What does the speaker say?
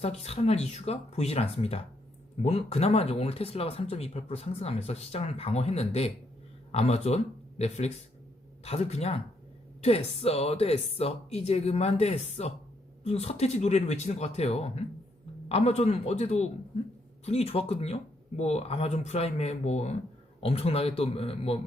나스닥이 살아날 이슈가 보이질 않습니다. 그나마 이제 오늘 테슬라가 3.28% 상승하면서 시장을 방어했는데 아마존, 넷플릭스 다들 그냥 됐어 됐어 이제 그만 됐어 무슨 서태지 노래를 외치는 것 같아요. 응? 아마존 어제도 분위기 좋았거든요. 뭐 아마존 프라임에 뭐 엄청나게 또 뭐.